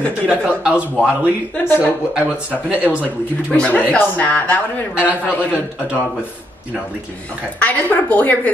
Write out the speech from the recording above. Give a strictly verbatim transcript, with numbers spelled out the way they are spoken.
Leaking. I felt I was waddly, so I wouldn't step in it. It was like leaking between my We should have legs. filmed that. That would have been really And I felt like a, a dog with, you know, leaking. Okay. I just put a bowl here because.